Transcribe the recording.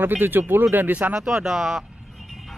Lebih 70, dan di sana tuh ada.